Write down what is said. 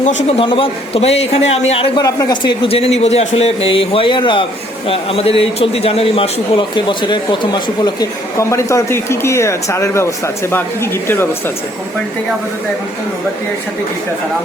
অসংখ্য ধন্যবাদ। তো ভাই, এখানে আমি আরেকবার আপনার কাছ থেকে একটু জেনে নিব যে আসলে এই হুয়াওয়ের আমাদের এই চলতি জানুয়ারি মাস উপলক্ষে, বছরের প্রথম মাস উপলক্ষে কোম্পানির তরফ থেকে কী কী ছাড়ের ব্যবস্থা আছে বা কী কী গিফটের ব্যবস্থা আছে? কোম্পানি থেকে আপাতত এখন তো নোভা এর সাথে গিফট আছে। আর।